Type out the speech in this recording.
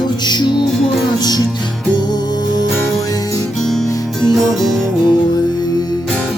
Хочу бачить, ой, мамо, ой.